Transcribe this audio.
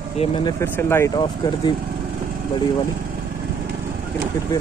ये मैंने फिर से लाइट ऑफ कर दी बड़ी वाली, लेकिन फिर भी।